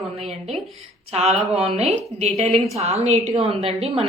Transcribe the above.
ఉన్నాయండి, చాలా బాగున్నాయి. డీటెయిలింగ్ చాలా నీట్గా ఉందండి. మన.